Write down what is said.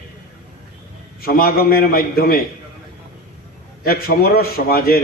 সমাগমের মাধ্যমে এক সমরস সমাজের।